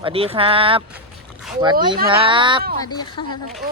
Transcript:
วัสดีครับ สวัสดีครับ สวัสดีค่ะ